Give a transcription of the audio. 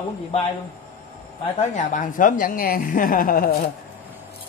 Quý vị bay luôn, bay tới nhà bà hàng xóm vẫn nghe.